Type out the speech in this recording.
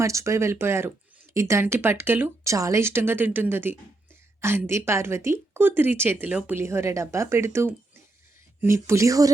మర్చిపోయి వెళ్ళిపోయారు. ఇద్దానికి పట్టుకెళ్ళు, చాలా ఇష్టంగా తింటుంది అంది పార్వతి కూతురి చేతిలో పులిహోర డబ్బా పెడుతూ. నీ పులిహోర.